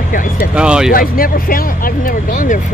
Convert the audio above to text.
I said, Oh, yeah. Well, I've never gone there.